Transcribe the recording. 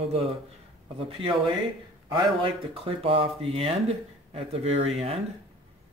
Of the PLA. I like to clip off the end at the very end.